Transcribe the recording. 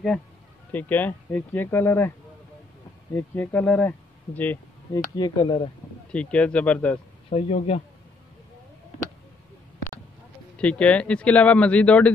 ठीक है। ठीक है। एक ये कलर है, एक ये कलर है जी, एक ये कलर है। ठीक है, ज़बरदस्त। सही हो गया। ठीक है, इसके अलावा मज़ीद और।